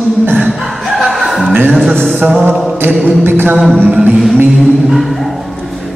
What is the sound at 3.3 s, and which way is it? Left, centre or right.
Speech, right.